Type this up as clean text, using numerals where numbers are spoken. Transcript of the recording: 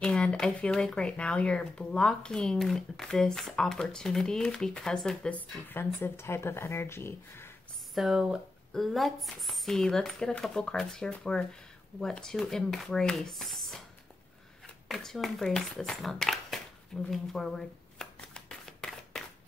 And I feel like right now you're blocking this opportunity because of this defensive type of energy. So let's see, let's get a couple cards here for what to embrace. What to embrace this month moving forward.